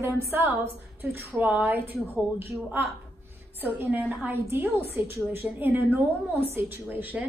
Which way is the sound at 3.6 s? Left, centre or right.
Right.